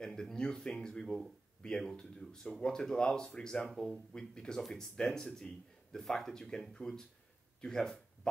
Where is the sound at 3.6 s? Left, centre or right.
Centre.